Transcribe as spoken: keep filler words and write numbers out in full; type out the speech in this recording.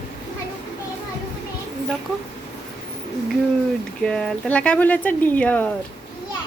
दाखव. Good girl. त्याला काय बोलायचं? डिअर.